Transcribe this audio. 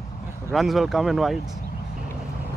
Runs will come in wides.